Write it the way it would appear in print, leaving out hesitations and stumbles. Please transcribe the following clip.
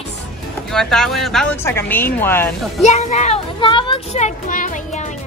You want that one? That looks like a mean one. Yeah, that looks like Grandma yelling.